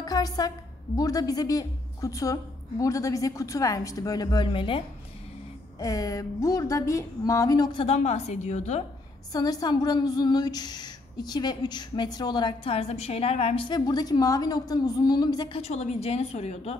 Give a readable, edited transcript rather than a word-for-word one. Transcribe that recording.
Bakarsak burada bize bir kutu, burada da bize kutu vermişti böyle bölmeli. Burada bir mavi noktadan bahsediyordu. Sanırsam buranın uzunluğu 3, 2 ve 3 metre olarak tarzda bir şeyler vermişti ve buradaki mavi noktanın uzunluğunun bize kaç olabileceğini soruyordu.